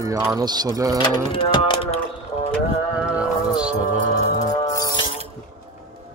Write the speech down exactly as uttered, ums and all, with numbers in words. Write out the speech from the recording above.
على الصلاة، حي على الصلاة.